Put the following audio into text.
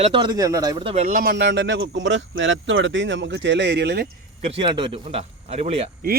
നിലത്ത് പടത്തി ചെയ്യണ്ടാ. ഇവിടുത്തെ വെള്ളം മണ്ണാണ്ട് തന്നെ കുക്കുമ്പർ നിലത്ത് പടത്തി നമുക്ക് ചില ഏരിയകളിൽ കൃഷി ചെയ്യാനായിട്ട് പറ്റും. കണ്ടാ അടിപൊളിയാ. ഈ